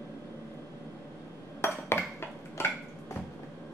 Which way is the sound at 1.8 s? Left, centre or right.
Left.